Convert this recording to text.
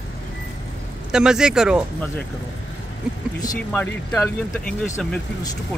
تے مزے کرو۔ مزے کرو۔ You see, ماڑی اٹالین تے انگلش تے میرپور سٹکو۔